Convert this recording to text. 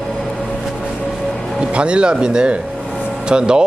이 바닐라 빈을 저는 넣어.